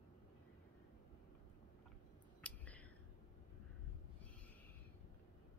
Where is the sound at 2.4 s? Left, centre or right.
Centre.